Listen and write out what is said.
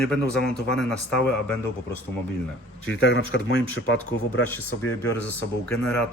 Nie będą zamontowane na stałe, a będą po prostu mobilne. Czyli tak na przykład w moim przypadku, wyobraźcie sobie, biorę ze sobą generator.